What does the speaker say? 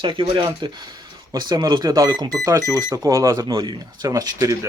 Всякі варіанти. Ось це ми розглядали комплектацію ось такого лазерного рівня. Це у нас 4D.